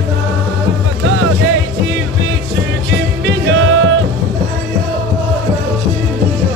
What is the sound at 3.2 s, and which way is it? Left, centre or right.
Music, right.